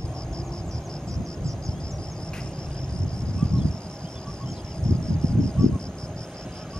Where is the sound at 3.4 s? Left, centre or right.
Left.